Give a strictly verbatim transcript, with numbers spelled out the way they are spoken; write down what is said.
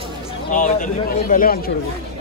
വില കാണിച്ചു കൊടുക്കും.